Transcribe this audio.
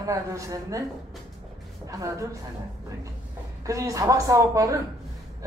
하나, 둘, 셋, 넷. 하나, 둘, 셋, 넷. 이렇게. 그래서 이 사박사박발은